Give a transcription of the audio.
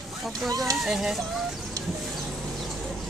Ọkpẹvwẹ. Ẹhẹ.